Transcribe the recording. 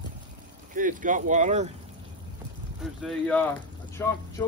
Okay, it's got water. There's a choke.